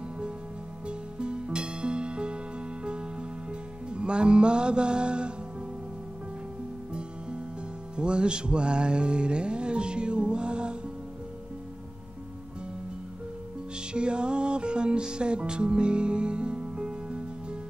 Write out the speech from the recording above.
My mother was white as you are. She often said to me,